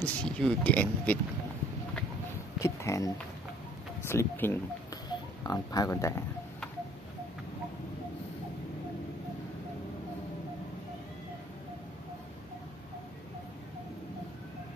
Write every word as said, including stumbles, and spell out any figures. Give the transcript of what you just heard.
See you again with kitten sleeping on pagoda.